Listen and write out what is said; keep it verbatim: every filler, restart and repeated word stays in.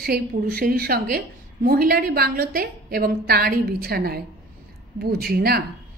সেই পুরুষেরই সঙ্গে মহিলারই বাংলোতে এবং তাঁরই বিছানায়। বুঝি না।